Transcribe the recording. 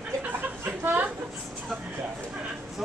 Huh?